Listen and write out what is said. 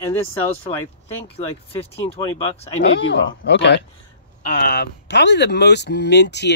And this sells for, I think, like 15, 20 bucks. I may be wrong. Okay. But, probably the most minty.